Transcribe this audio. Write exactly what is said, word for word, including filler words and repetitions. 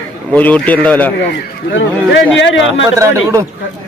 ഒരു കുട്ടി എന്താ വില? മുപ്പത്തിരണ്ട്.